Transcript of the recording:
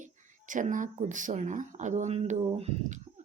ಚೆನ್ನಾಗಿ ಕುದಿಸೋಣ. ಅದೊಂದು.